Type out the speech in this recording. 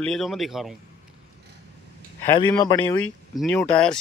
जो मैं दिखा रहा हूँ, हैवी में बनी हुई, न्यू टायर।